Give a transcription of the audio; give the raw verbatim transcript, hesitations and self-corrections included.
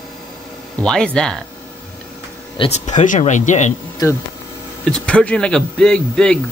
Why is that? It's purging right there, and the it's purging like a big, big.